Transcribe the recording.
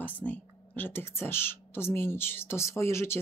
Własnej, że ty chcesz to zmienić, to swoje życie.